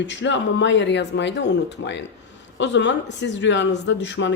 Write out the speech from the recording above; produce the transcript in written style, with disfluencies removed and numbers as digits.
Güçlü ama Mayer yazmayı da unutmayın. O zaman siz rüyanızda düşmanı